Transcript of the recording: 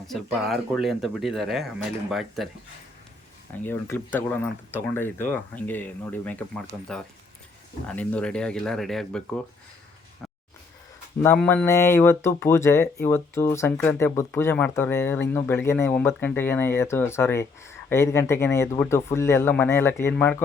ಒಂದು ಸ್ವಲ್ಪ ಆರ್ಕೊಳ್ಳಿ ಅಂತ ಬಿಟ್ಟಿದ್ದಾರೆ, ಆಮೇಲಿಂದ ಬಾಚ್ತಾರೆ. ಹಂಗೆ ಒಂದು ಕ್ಲಿಪ್ ತಗೊಳ್ಳೋಣ ಅಂತ ತೊಗೊಂಡೇ ಇದ್ದು. ಹಾಗೆ ನೋಡಿ ಮೇಕಪ್ ಮಾಡ್ಕೊತಾವ್ರೆ. ನಾನಿನ್ನೂ ರೆಡಿ ಆಗಿಲ್ಲ, ರೆಡಿ ಆಗಬೇಕು. ನಮ್ಮನೆ ಇವತ್ತು ಪೂಜೆ, ಇವತ್ತು ಸಂಕ್ರಾಂತಿ ಹಬ್ಬದ ಪೂಜೆ ಮಾಡ್ತವ್ರೆ. ಇನ್ನೂ ಬೆಳಗ್ಗೆನೇ 9 ಗಂಟೆಗೇ, ಸಾರಿ, 5 ಗಂಟೆಗೇ ಎದ್ಬಿಟ್ಟು ಫುಲ್ ಎಲ್ಲ ಮನೆಯೆಲ್ಲ ಕ್ಲೀನ್ ಮಾಡ್ಕೊಂಡು.